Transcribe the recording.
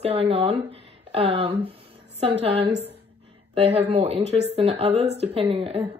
Going on. Sometimes they have more interest than others depending